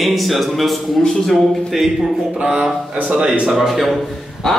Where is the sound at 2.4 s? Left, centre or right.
Right.